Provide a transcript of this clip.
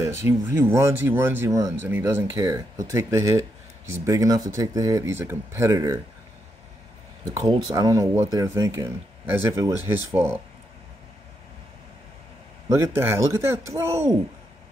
He runs, he runs, he runs, and he doesn't care. He'll take the hit. He's big enough to take the hit. He's a competitor. The Colts, I don't know what they're thinking, as if it was his fault. Look at that. Look at that throw.